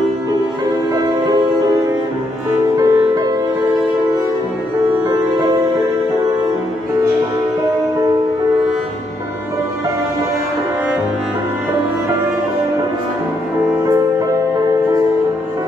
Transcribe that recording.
(no speech)